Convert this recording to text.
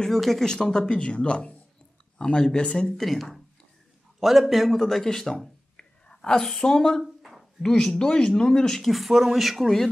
Ver o que a questão está pedindo. Ó. A mais B é 130. Olha a pergunta da questão. A soma dos dois números que foram excluídos.